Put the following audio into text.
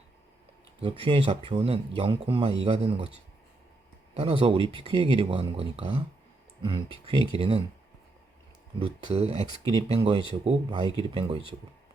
그래서 Q의 좌표는 0,2가 되는 거지. 따라서 우리 PQ의 길이 구하는 거니까 PQ의 길이는 루트 x 길이 뺀 거의 제곱, y 길이 뺀 거의 제곱.